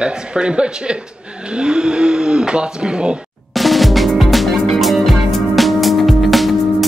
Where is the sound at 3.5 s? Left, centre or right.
Centre.